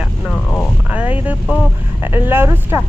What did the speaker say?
അതായത് ഇപ്പോൾ എല്ലാവരും.